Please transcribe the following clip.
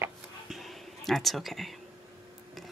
That's okay.